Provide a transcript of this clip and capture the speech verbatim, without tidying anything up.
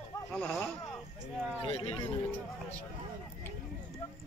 Hala. Evet, evet.